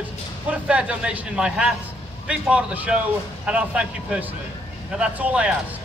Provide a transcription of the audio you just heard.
Put a fair donation in my hat, be part of the show, and I'll thank you personally. Now that's all I ask.